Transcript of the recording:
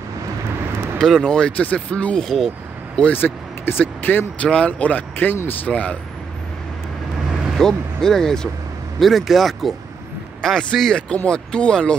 Pero no echa ese flujo o ese chemtrail o la chemtrail. Miren eso. Miren qué asco. Así es como actúan los